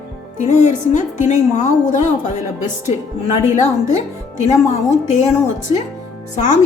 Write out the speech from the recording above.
திணை அரிசினா திணை மாவு தான் அதில் பெஸ்ட்டு. முன்னாடிலாம் வந்து தினை மாவும் தேனும் வச்சு சாமி.